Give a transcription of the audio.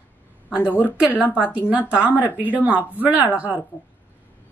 அந்த ஒர்க்கெல்லாம் பார்த்தீங்கன்னா தாமரை பீடம் அவ்வளோ அழகாக இருக்கும்.